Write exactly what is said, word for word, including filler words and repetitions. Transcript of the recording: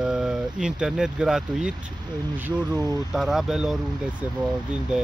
Internet gratuit în jurul tarabelor unde se vor vinde.